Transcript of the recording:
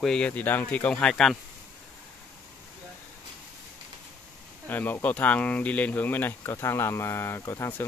Quê kia thì đang thi công hai căn. Đây, mẫu cầu thang đi lên hướng bên này, cầu thang làm cầu thang xương.